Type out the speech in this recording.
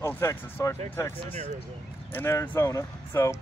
Oh, Texas, sorry, from Texas. And Arizona. And Arizona. So.